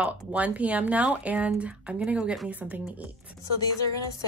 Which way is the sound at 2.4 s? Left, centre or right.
Right.